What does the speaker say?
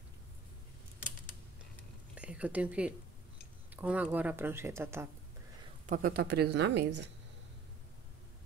É que eu tenho que... Como agora a prancheta tá... O papel tá preso na mesa.